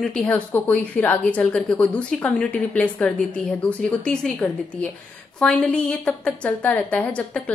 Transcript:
है उसको कोई फिर आगे चल करके कोई दूसरी कम्युनिटी रिप्लेस कर देती है, दूसरी को तीसरी कर देती है। फाइनली ये तब तक चलता रहता है जब तक।